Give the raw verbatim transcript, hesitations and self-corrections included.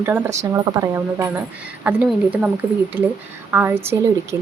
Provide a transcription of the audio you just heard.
പ്രശ്നങ്ങളൊക്കെ പറയാവുന്നതാണ്. അതിന് വേണ്ടിയിട്ട് നമുക്ക് വീട്ടിൽ ആഴ്ചയിലൊരിക്കൽ.